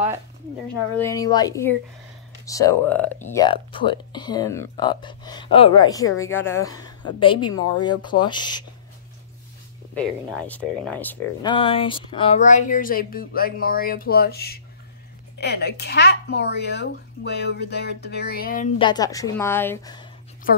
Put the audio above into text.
There's not really any light here. So, yeah, put him up. Oh, right here we got a baby Mario plush. Very nice, very nice, very nice. Right here's a bootleg Mario plush. And a cat Mario way over there at the very end. That's actually my first.